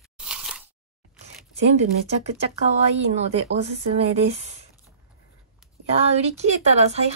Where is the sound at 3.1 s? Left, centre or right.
Right.